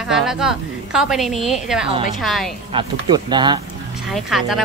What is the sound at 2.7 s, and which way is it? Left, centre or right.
Speech, centre.